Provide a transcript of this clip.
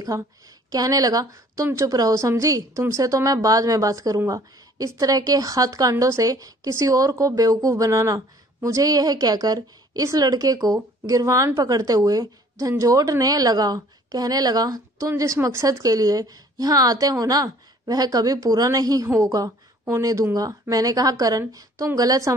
देखा। कहने लगा, तुम चुप रहो समझी, तुमसे तो मैं बाद में बात करूंगा। इस तरह के हथकंडों से किसी और को बेवकूफ बनाना। मुझे यह कहकर इस लड़के को गिरवान पकड़ते हुए झंझोटने लगा। कहने लगा, तुम जिस मकसद के लिए यहाँ आते हो ना, वह कभी पूरा नहीं होगा, होने दूंगा। मैंने कहा, करण तुम गलत।